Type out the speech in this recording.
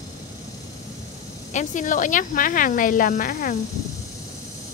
Em xin lỗi nhé, mã hàng này là mã hàng.